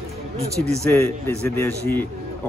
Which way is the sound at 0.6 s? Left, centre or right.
Centre.